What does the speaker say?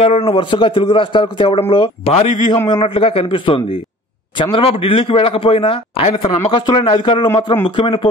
వరుసగా తెలుగు రాష్ట్రాలకు తేవడంలో భారీ వ్యూహం ఉన్నట్లుగా కనిపిస్తోంది. చంద్రబాబు ఢిల్లీకి వెళ్లకపోయినా ఆయన తన నమ్మకస్తులైన అధికారులు మాత్రం ముఖ్యమైన